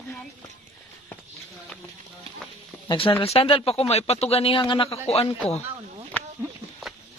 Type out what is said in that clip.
Nagsandal-sandal pa ko, maipatuganihan nga nakakuan ko.